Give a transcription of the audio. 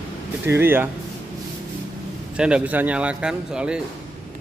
Kediri ya. Saya tidak bisa nyalakan soalnya.